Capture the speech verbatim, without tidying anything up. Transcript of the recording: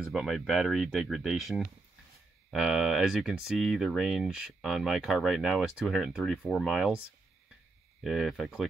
About my battery degradation. Uh, as you can see, the range on my car right now is two hundred thirty-four miles. If I click